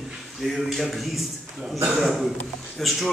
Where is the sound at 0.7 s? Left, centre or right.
Centre.